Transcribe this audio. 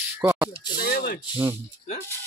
হুম।